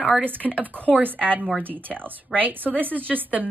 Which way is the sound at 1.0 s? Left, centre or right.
Right.